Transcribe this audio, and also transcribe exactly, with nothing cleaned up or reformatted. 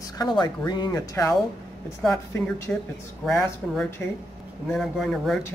It's kind of like wringing a towel. It's not fingertip, it's grasp and rotate. And then I'm going to rotate.